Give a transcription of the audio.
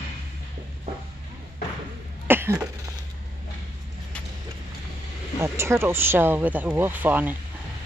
A turtle shell with a wolf on it.